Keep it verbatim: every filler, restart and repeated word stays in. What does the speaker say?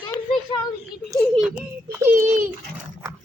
Gerizekalı gibi.